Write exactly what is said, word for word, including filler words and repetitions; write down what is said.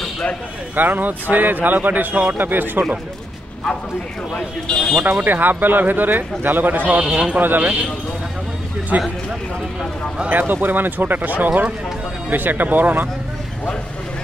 কারণ হচ্ছে ঝালকাঠি শহরটা বেশ ছোট, মোটামুটি হাফ বেলার ভেতরে ঝালকাঠি শহর ভ্রমণ করা যাবে। ঠিক এত পরিমাণে ছোট একটা শহর, বেশি একটা বড় না।